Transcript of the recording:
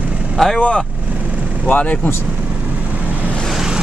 أيوه، وعليكم السلام.